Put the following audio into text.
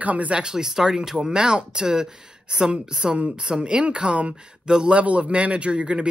Is actually starting to amount to some income, the level of manager you're going to be